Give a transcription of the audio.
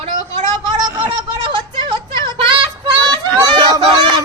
করো করো করো করো করো, হচ্ছে হচ্ছে হচ্ছে। Fast fast.